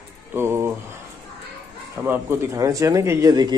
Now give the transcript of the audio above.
तो हम आपको दिखाना चाहेंगे कि ये देखिए।